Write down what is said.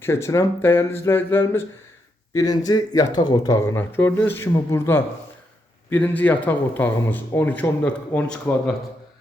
Keçirəm, dəyərli izləyicilərimiz, birinci yataq otağına. Gördüyünüz kimi burada birinci yataq otağımız 12, 14, 13 kvadrat.